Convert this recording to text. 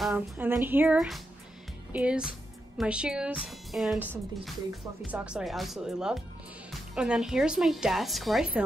And then here is my shoes and some of these big fluffy socks that I absolutely love. And then here's my desk where I film.